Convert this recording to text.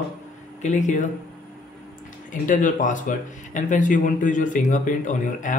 Click here, enter your password, and friends, you want to use your fingerprint on your app.